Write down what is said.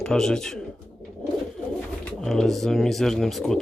Parzyć, ale z mizernym skutkiem.